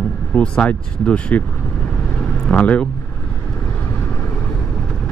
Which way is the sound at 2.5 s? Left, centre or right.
Centre.